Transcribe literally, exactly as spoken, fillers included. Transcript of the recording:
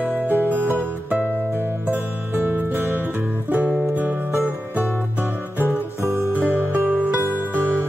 (no speech)